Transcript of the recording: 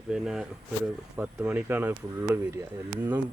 പിന്നെ ഒരു 10 മണിക്കാണ് ഫുള്ള് വിരിയുക. എന്നും.